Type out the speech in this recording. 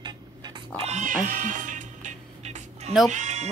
Oh, nope.